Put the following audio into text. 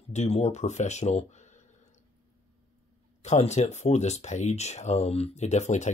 do more professional content for this page. It definitely takes